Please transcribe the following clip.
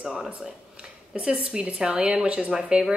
Honestly. This is Sweet Italian, which is my favorite.